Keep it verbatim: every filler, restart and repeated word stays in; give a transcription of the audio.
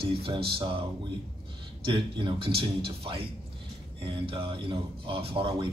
Defense, uh, we did, you know, continue to fight and, uh, you know, uh, fought our way.